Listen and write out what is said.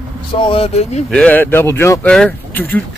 You saw that, didn't you? Yeah, that double jump there.